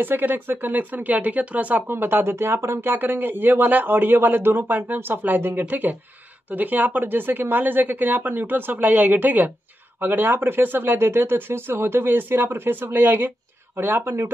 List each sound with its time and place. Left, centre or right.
0.0 s speech: right